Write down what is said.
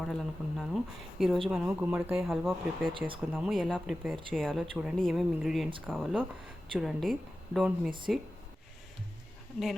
బాగుండాలనుకుంటున్నాను. ఈరోజు మనము గుమ్మడికాయ హల్వా ప్రిపేర్ చేసుకుందాము. ఎలా ప్రిపేర్ చేయాలో చూడండి, ఏమేమి ఇంగ్రీడియంట్స్ కావాలో చూడండి. Don't miss it. నేను.